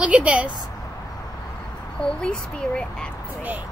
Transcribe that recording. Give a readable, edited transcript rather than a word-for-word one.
Look at this. Holy Spirit activate.